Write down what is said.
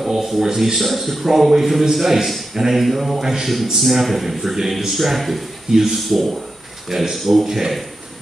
All fours, and he starts to crawl away from his dice, and I know I shouldn't snap at him for getting distracted. He is 4. That is okay.